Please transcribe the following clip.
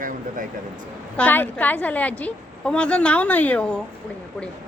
काय म्हणतात ऐका त्यांचं. काय काय झालंय आजी? हो, माझं नाव नाही आहे हो. पुढे या, पुढे.